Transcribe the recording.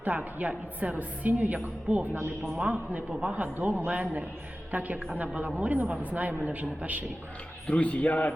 Так, я і це розцінюю як повна неповага до мене, так як Анабела Морінова знає мене вже не перший рік. Друзі, я